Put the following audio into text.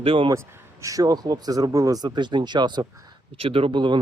Дивимось, що хлопці зробили за тиждень часу, чи доробили вони.